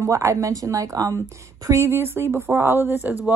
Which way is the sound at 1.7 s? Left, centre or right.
Right.